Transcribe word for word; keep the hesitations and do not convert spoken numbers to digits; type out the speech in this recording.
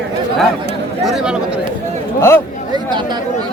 হ্যাঁ।